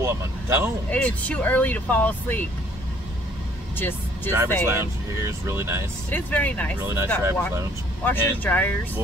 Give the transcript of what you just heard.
Woman, don't. It is too early to fall asleep. Just saying. Driver's lounge here is really nice. It is very nice. Really nice driver's lounge. Washers, dryers.